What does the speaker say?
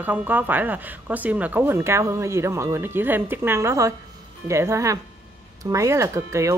Không có phải là có sim là cấu hình cao hơn hay gì đâu mọi người, nó chỉ thêm chức năng đó thôi, vậy thôi ha. Máy là cực kỳ.